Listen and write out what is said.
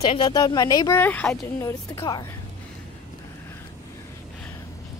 Turns out that was my neighbor. I didn't notice the car.